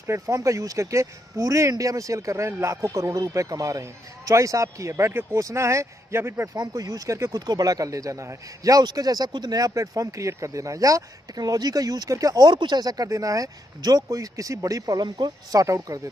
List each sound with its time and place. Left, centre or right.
0.0 s speech: right
6.7 s speech: right
12.4 s speech: right
14.0 s speech: right
15.6 s speech: right